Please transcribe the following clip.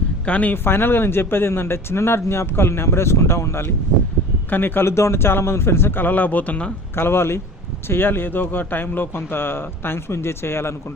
కానీ ఫైనల్గా నేను చెప్పేది ఏంటంటే చిన్ననాటి జ్ఞాపకాలు నెమరేసుకుంటూ ఉండాలి. కానీ కలుద్దామంటే చాలామంది ఫ్రెండ్స్ కలవలేకపోతున్నా, కలవాలి, చేయాలి, ఏదో ఒక టైంలో కొంత టైం స్పెండ్ చేసి చేయాలనుకుంటున్నా.